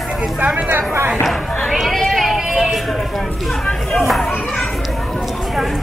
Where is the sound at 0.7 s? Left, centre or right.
Right.